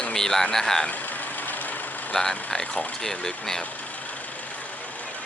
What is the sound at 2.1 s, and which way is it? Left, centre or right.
Speech, left.